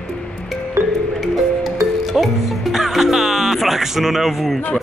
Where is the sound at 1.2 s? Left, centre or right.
Centre.